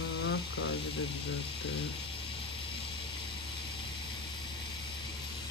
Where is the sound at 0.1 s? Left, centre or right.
Left.